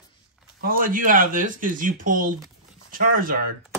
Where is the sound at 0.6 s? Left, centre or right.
Right.